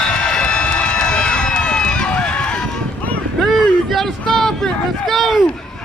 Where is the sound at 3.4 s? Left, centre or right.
Centre.